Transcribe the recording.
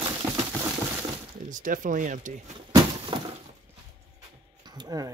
It is definitely empty. All right.